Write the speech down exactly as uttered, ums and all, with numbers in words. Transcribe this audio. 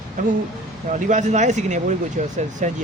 အခု lever sensor ရဲ့ signal voltage ကိုကျွန်တော်စမ်းကြည့်။